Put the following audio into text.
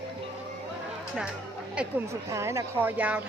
นะไอ้กลุ่มสุดท้ายนะคอยาว